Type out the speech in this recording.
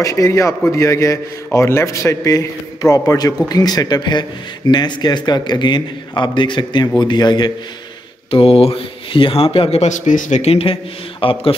Wash area आपको दिया गया है और लेफ़्ट साइड पे प्रॉपर जो कुकिंग सेटअप है नेस गैस का अगेन आप देख सकते हैं वो दिया गया है। तो यहाँ पे आपके पास स्पेस वैकेंट है, आपका।